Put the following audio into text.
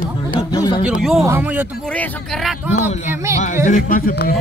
Pupusa quiero yo. Vamos, yo por eso que rato no, que me. Hacer espacio para.